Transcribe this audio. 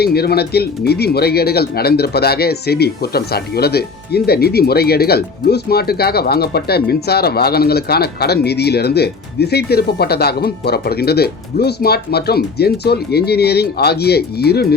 நிறுவனத்தில் நிதி முறைகேடுகள் நடந்திருப்பதாக செபி குற்றம் சாட்டியுள்ளது. இந்த நிதி முறைகேடுகள் ப்ளூ ஸ்மார்ட்டுக்காக வாங்கப்பட்ட மின்சார வாகனங்களுக்கான கடன் நிதியிலிருந்து திசை திருப்பப்பட்டதாகவும் கூறப்படுகின்றது. ப்ளூ ஸ்மார்ட் மற்றும் ஜென்சோல் என்ஜினியரிங் ஆகிய இரு